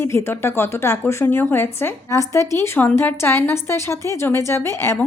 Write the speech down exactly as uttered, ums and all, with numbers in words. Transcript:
ভেতরটা কতটা আকর্ষণীয় হয়েছে। নাস্তাটি সন্ধ্যার চায়ের নাস্তার সাথে জমে যাবে এবং।